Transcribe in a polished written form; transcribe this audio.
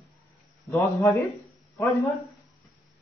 10 ভাগের 5 ভাগ।